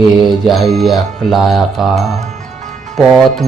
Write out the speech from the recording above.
যাই একলা একা। পথ।